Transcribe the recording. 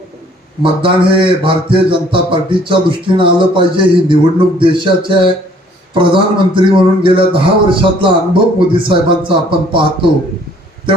मतदान हे भारतीय जनता पार्टीच्या दृष्टीनं आलं पाहिजे. ही निवडणूक देशाच्या आहे. प्रधानमंत्री म्हणून गेल्या 10 वर्षातला अनुभव मोदी साहेबांचा आपण पाहतो.